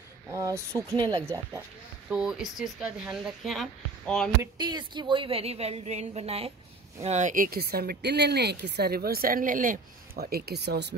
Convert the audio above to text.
सूखने लग जाता है। तो इस चीज़ का ध्यान रखें आप। और मिट्टी इसकी वही very well drain बनाएं, एक हिस्सा मिट्टी ले लें, एक हिस्सा रिवर सैंड ले लें और एक हिस्सा उसमें।